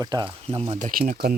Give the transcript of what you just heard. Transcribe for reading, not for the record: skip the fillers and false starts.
ಭಟ ನಮ್ಮ ದಕ್ಷಿಣ ಕನ್ನಡ.